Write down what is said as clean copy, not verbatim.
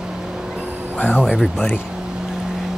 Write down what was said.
Wow, everybody.